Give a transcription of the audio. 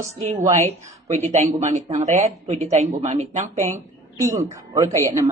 Mostly white, pwede tayong gumamit ng red, pwede tayong gumamit ng pink, or kaya naman.